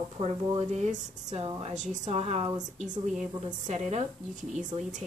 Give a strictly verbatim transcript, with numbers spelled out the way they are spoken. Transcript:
Portable it is. So as you saw how I was easily able to set it up, you can easily take